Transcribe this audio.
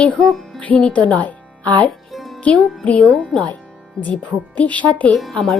কেহ ঘৃণিত নয় আর কেউ প্রিয়ও নয়। যে ভক্তির সাথে আমার